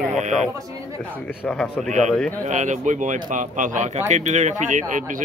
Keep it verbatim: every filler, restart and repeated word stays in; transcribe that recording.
Mostrar esse, essa raça de gado aí. É, boi bom aí pra, pra vaca. Aquele bezerro já filhei, bezerro.